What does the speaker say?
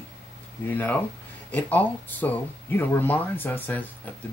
You know, it also, you know, reminds us of the